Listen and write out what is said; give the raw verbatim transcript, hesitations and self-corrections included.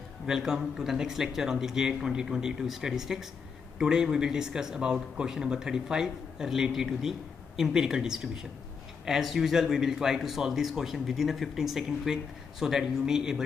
Welcome to the next lecture on the GATE twenty twenty-two statistics. Today we will discuss about question number thirty-five related to the empirical distribution. As usual, we will try to solve this question within a fifteen second trick so that you may able